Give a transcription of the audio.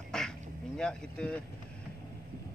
Minyak kita.